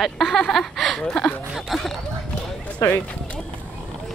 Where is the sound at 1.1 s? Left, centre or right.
Centre.